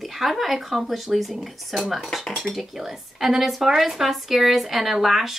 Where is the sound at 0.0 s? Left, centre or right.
Centre.